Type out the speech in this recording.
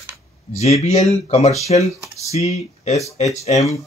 JBL commercial CSHM।